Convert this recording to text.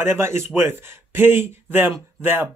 Whatever it's worth. Pay them their